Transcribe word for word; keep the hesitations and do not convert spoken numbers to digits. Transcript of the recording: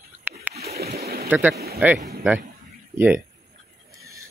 哒哒，哎，来，耶！